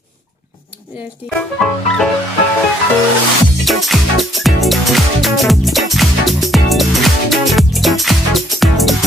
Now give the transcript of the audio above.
Lad os lige.